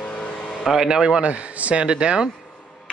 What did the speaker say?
All right, now we want to sand it down.